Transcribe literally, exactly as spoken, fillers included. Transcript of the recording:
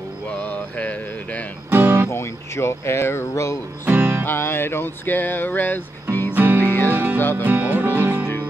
Go ahead and point your arrows. I don't scare as easily as other mortals do.